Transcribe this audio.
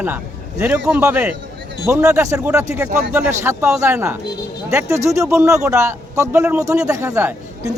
না, যেরকমভাবে বন্যা গাছের গোড়া থেকে কদবেলের স্বাদ পাওয়া যায় না, দেখতে যদিও বন্যা গোড়া কদবেলের মতনই দেখা যায়, কিন্তু।